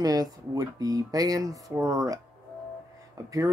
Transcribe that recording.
Smith would be banned for a period.